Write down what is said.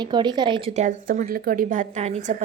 कढी करायची होती आज, तर म्हटलं कढी भात आणि चपाती.